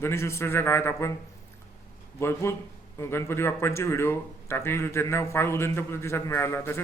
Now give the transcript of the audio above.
गणेशोत्सवाच्या काळात आपण भरपूर गणपती बाप्पांचे व्हिडिओ टाकलेले, त्यांना फार उदंड प्रतिसाद मिळाला. तसेच.